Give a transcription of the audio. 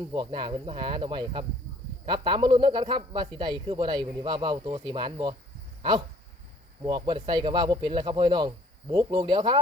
พวกหน้าเพิ่นมาหาหน่อไม้ครับ ครับตามมาลุ้นนำกันครับว่าสิได้คือบ่ได้มื้อนี้ว่าเบ้าโตสิหมานบ่เอา หมวกบ่ได้ใส่ก็ว่าบ่เป็นแล้วครับพ่อพี่น้องบุกลูกเดียวครับ